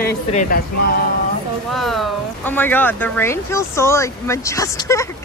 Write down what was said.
Wow. Oh my god, the rain feels so majestic.